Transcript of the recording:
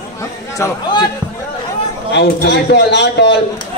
चलो। Out. 8 ball, 8 ball.